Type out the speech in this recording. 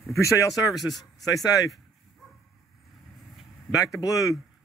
Appreciate y'all services. Stay safe. Back to blue.